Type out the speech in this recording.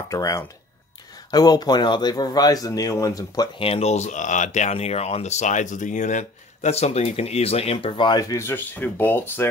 Around. I will point out they've revised the new ones and put handles down here on the sides of the unit. That's something you can easily improvise because there's two bolts there.